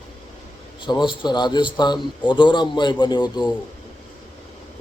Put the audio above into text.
સમસ્ત રાજસ્થાન ઓધોરામમય બન્યો હતો.